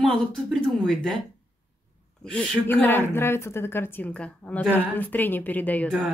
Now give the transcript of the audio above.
Мало кто придумывает, да? И нравится вот эта картинка. Она настроение передает. Да.